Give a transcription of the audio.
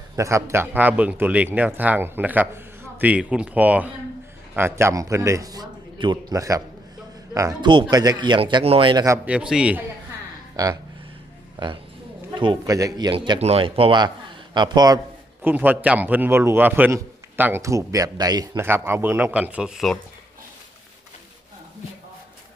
นะครับ จากผ้าเบิงตัวเลขแนวทางนะครับ ที่คุณพ่อ จำเพิ่นได้ จุดนะครับ ธูปก็อยากเอียงจักหน่อยนะครับ FC ธูปก็อยากเอียงจักหน่อย เพราะว่าพอคุณพ่อจำเพิ่นบ่รู้ว่าเพิ่นตั้งธูปแบบใดนะครับ เอาเบิ่งน้ำกันสดๆ